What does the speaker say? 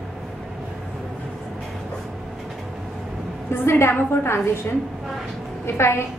This is the demo for transition. If I